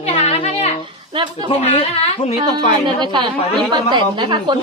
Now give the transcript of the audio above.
ไปหานะคะเนี่ย พรุ่งนี้ต้องไป นั่นนะคะ ไป นี่ป้าแตนนะคะคน